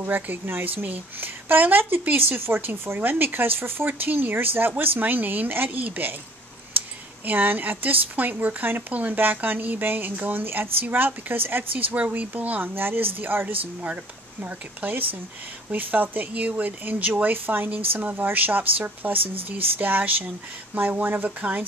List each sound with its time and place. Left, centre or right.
0.0 s speech: right
7.2 s speech: right
11.9 s speech: right